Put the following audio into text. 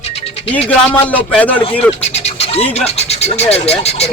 ఈ గ్రామాల్లో పేదోడికి.